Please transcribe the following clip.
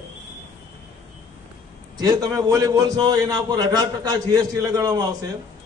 જે તમે બોલી બોલશો એના ઉપર 18% જીએસટી લગાડવામાં આવશે.